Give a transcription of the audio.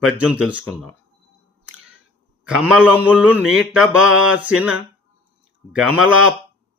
పద్యం తెలుసుకుందాం. కమలములు నీటబాసిన గమలా.